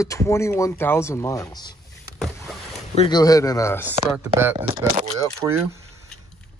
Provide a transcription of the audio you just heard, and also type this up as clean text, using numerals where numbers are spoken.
21,000 miles. We're gonna go ahead and start this bad boy up for you.